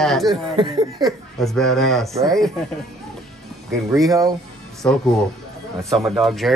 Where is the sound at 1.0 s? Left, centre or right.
Centre.